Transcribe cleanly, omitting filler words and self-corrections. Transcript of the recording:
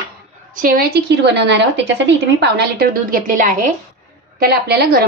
शेवयाची खीर बनवणार आहोत. त्याच्यासाठी इथे मी 0.75 लिटर दूध घेतलेलं आहे. त्याला आपल्याला गरम